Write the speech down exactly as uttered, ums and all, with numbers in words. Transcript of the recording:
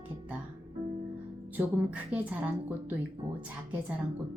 했다. 조금 크게 자란 꽃도 있고 작게 자란 꽃도.